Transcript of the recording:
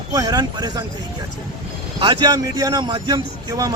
લોકો હેરાન પરેશાન થઈ ગયા છે. આજે આ મીડિયાના માધ્યમથી કહેવા.